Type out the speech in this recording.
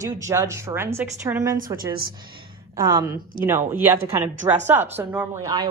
Do judge forensics tournaments, which is, you know, you have to kind of dress up. So normally I